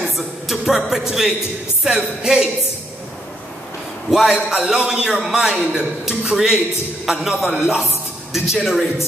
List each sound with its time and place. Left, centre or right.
0.0 s a man's voice: centre
4.1 s a man's voice: centre